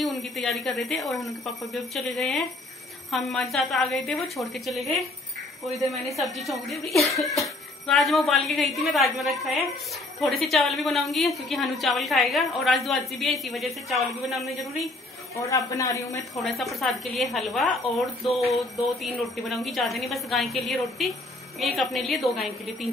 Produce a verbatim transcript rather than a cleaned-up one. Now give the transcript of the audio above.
उनकी तैयारी कर रहे थे और उनके पापा भी अब चले गए हैं, हम हमारे साथ आ गए थे, वो छोड़ के चले गए। और इधर मैंने सब्जी छोंक दी, राजमा उबाल के गई थी मैं, राजमा रखा है। थोड़े से चावल भी बनाऊंगी क्योंकि हनु चावल खाएगा और आज द्वादशी भी है, इसी वजह से चावल भी बनाना जरूरी। और अब बना रही हूँ मैं थोड़ा सा प्रसाद के लिए हलवा और दो दो तीन रोटी बनाऊंगी, ज्यादा नहीं, बस गाय के लिए रोटी, एक अपने लिए, दो गाय के लिए, तीन।